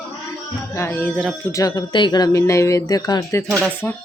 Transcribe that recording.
आई जरा पूजा करते, इकडं मी नैवेद्य काढते थोडासा.